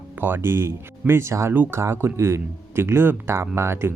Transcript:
พอดี ไม่ช้าลูกค้าคนอื่นจึงเริ่มตามมาถึง